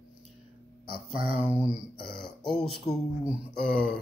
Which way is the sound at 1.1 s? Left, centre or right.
Right.